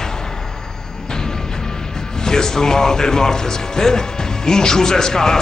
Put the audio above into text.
Քեզ թվում ա անտեր մարդ ես գտել, ինչ ուզես կարաս։